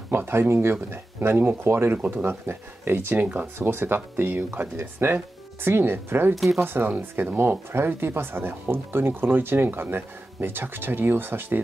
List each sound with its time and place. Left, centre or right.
0.1 s speech: right
6.3 s speech: centre
6.6 s speech: right